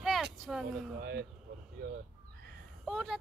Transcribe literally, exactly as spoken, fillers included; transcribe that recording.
Zwei Minuten. Oder drei, oder vier. Oder.